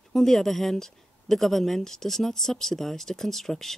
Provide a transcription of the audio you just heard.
On the other hand, the government does not subsidize the construction.